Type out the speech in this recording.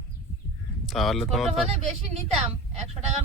ছোট তাহলে তোমার তো হলে বেশি নিতাম, 100 টাকার।